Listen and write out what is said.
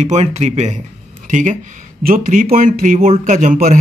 3.3 पे है, ठीक है। जो 3.3 वोल्ट का जंपर है।